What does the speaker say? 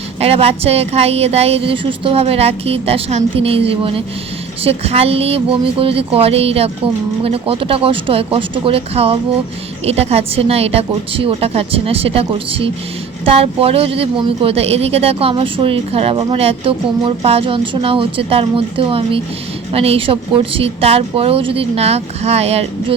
একটা বাচ্চাকে খাইয়ে দাইয়ে যদি সুস্থভাবে রাখি, তার শান্তি নেই জীবনে। সে খালি বমি করে যদি করে এইরকম, মানে কতটা কষ্ট হয়। কষ্ট করে খাওয়াবো, এটা খাচ্ছে না, এটা করছি, ওটা খাচ্ছে না, সেটা করছি, তারপরেও যদি বমি করে দেয়। এদিকে দেখো আমার শরীর খারাপ, আমার এত কোমর পা যন্ত্রণা হচ্ছে, তার মধ্যেও আমি মানে এইসব করছি, তারপরেও যদি না খায় আর।